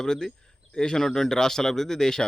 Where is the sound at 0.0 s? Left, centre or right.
Centre.